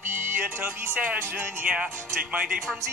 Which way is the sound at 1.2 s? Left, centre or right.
Right.